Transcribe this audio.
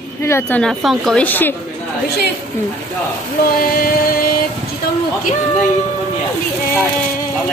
Là cho nó phong có ít xí. Ít xí. Rồi chỉ tao luôn kia. Đi.